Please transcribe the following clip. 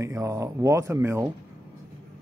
Watermill.